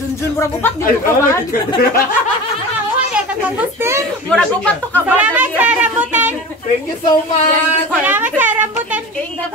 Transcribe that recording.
Junjun, murag upat dito ka ba? Murag upat to ka ba? Salamat sa rambutan. Thank you so much. Salamat sa rambutan.